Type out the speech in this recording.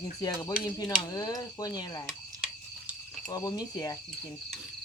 กินเสียกับบ่อิ่มพี่น้องเอ้ยกลัวแย่หลาย เพราะบ่มีเสียกิน